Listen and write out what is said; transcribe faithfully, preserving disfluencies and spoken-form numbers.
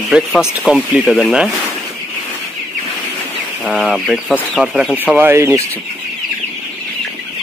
Breakfast complete ওদের না? Breakfast খাওয়ার পর এখন সবাই নিশ্চুপ।